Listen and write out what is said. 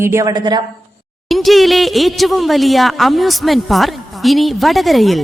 Media Vadakara. ഇന്ത്യയിലെ ഏറ്റവും വലിയ അമ്യൂസ്മെന്റ് പാർക്ക് ഇനി വടകരയിൽ.